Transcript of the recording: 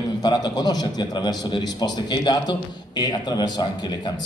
Imparato a conoscerti attraverso le risposte che hai dato e attraverso anche le canzoni.